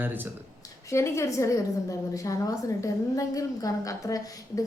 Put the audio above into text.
വിചാരിച്ചത്. പക്ഷെ എനിക്കൊരു ചെറിയൊരു ഇതുണ്ടായിരുന്നു, ഷാനവാസിനിട്ട് എന്തെങ്കിലും, കാരണം അത്ര ഇത്.